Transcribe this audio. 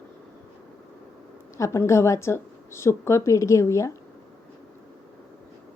आपण गव्हाचं सुक्कं पीठ घेऊया.